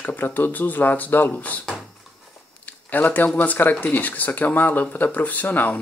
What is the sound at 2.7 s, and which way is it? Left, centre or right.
Speech, left.